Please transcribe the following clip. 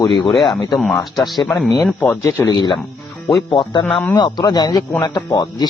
করে করে আমি তো মাস্টার শেফ মানে মেন পর্যায়ে চলে গেছিলাম। ওই পদটার নাম আমি অতটা জানি যে কোন একটা পদ, যে।